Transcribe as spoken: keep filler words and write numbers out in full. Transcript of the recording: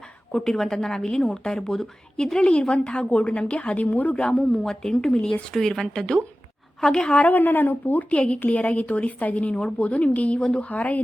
ಕೊಟ್ಟಿರುವಂಥದ್ದನ್ನ ನಾವಿಲ್ಲಿ ನೋಡ್ತಾ ಇರ್ಬೋದು. ಇದರಲ್ಲಿ ಇರುವಂತಹ ಗೋಲ್ಡ್ ನಮಗೆ ಹದಿಮೂರು ಗ್ರಾಮು ಮೂವತ್ತೆಂಟು ಮಿಲಿಯಷ್ಟು ಇರುವಂಥದ್ದು. ಹಾಗೆ ಹಾರವನ್ನು ನಾನು ಪೂರ್ತಿಯಾಗಿ ಕ್ಲಿಯರ್ ಆಗಿ ತೋರಿಸ್ತಾ ಇದ್ದೀನಿ, ನೋಡ್ಬೋದು. ನಿಮಗೆ ಈ ಒಂದು ಹಾರ.